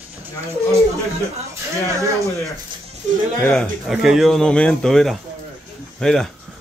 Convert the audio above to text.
Yeah, they're over there. Mira, aquí yo no miento, mira. Mira.